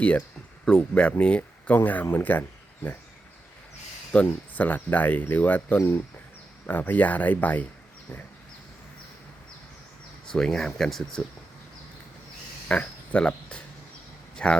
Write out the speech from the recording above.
กียจปลูกแบบนี้ก็งามเหมือนกันนะ ต้นสลัดใดหรือว่าต้น พญาไร้ใบนะ สวยงามกันสุดๆอ่ะสำหรับ เช้า